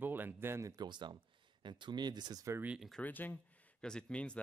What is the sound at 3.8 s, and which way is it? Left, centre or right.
Speech, centre.